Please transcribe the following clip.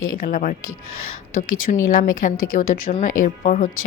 গেলাম আর কি। তো কিছু নিলাম এখান থেকে ওদের জন্য। এরপর হচ্ছে।